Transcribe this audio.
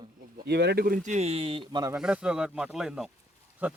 ఈ వెరైటీ గురించి మన వెంకటేశ్వరరావు గారి మాటల్లో ఇందాం. సార్.